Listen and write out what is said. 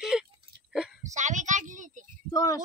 સાવી કાઢ લીધી.